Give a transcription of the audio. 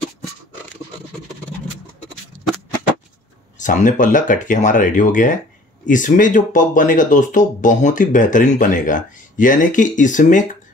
सामने पल्ला कट के हमारा रेडी हो गया है। इसमें जो पफ बनेगा दोस्तों बहुत ही बेहतरीन बनेगा, यानी कि इसमें।